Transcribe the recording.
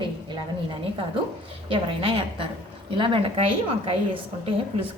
ఇలాగ నేననే కాదు, ఎవరైనా వేస్తారు. ఇలా బెండకాయ వంకాయ వేసుకుంటే పులుసు.